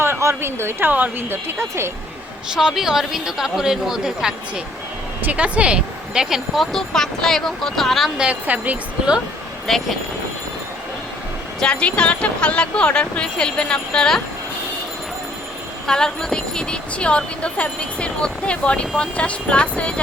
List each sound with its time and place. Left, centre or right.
0.0 s a woman's voice: right
2.6 s speech: centre
6.7 s speech: centre
8.2 s speech: centre
9.7 s speech: centre
11.6 s a woman's voice: centre
15.9 s a woman's voice: centre